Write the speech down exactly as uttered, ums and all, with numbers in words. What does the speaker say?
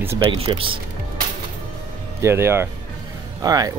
Need some bacon strips. There they are. All right.